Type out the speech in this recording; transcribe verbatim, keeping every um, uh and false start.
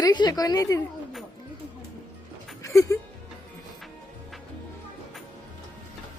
रिक्षा कोण येते?